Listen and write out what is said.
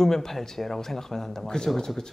누르면 팔지라고 생각하면 한단 말이에요. 그쵸.